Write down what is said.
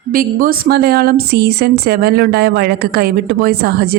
Big boss Malayalam season 7-ലുണ്ടായ വഴക്ക് കൈവിട്ടുപോയ സാഹചര്യത്തിൽ.